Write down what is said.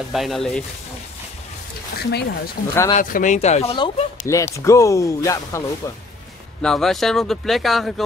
Is bijna leeg. Het gemeentehuis. We gaan naar het gemeentehuis. Gaan we lopen? Let's go! Ja, we gaan lopen. Nou, wij zijn op de plek aangekomen.